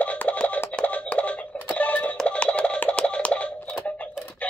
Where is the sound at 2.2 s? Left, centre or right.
Left.